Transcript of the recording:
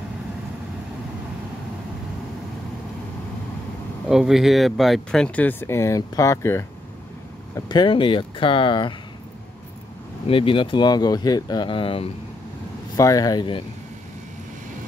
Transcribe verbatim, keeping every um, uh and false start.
Over here by Prentice and Parker, apparently a car maybe not too long ago hit a um, fire hydrant.